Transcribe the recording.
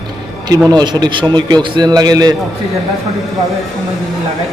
কি মনে হয়, সঠিক সময় কি অক্সিজেন লাগাইলে? অক্সিজেনটা সঠিকভাবে সময় যদি লাগাই।